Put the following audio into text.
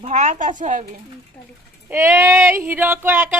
ভাত আর সয়াবিন। এই হিরকো একা।